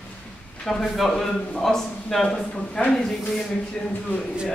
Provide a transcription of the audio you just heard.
Trochę osób na to spotkanie. Dziękujemy księdzu.